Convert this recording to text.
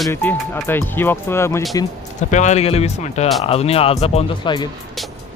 होती. आता ही वॉक म्हणजे 3 थप्पे मारायला गेलं 20 मिनटं, अजूनही अर्धा पाऊण तास लागेल.